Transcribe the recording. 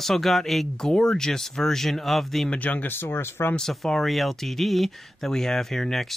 Also got a gorgeous version of the Majungasaurus from Safari Ltd that we have here next